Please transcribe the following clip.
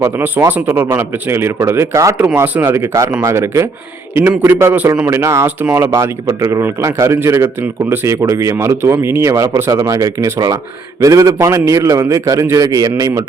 பார்த்தோம்னா சுவாசம் தொடர்பான பிரச்சனைகள் ஏற்படுது. காற்று மாசு அதுக்கு காரணமாக இருக்குது. இன்னும் குறிப்பாக சொல்லணும் அப்படின்னா ஆஸ்துமாவில் பாதிக்கப்பட்டிருக்கிறவங்களுக்கெல்லாம் கருஞ்சீரகத்தின் கொண்டு செய்யக்கூடிய மருத்துவம் இனிய வரப்பிரசாதமாக இருக்குன்னு சொல்லலாம். வெதுவெதுப்பான நீரில் வந்து கருஞ்சீரக எண்ணெய் மற்றும்